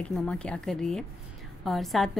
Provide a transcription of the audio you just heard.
कि मम्मा क्या कर रही है। और साथ में।